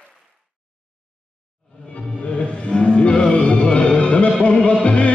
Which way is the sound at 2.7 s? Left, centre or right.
Left.